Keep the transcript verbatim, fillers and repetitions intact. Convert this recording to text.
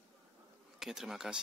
Oke, terima kasih.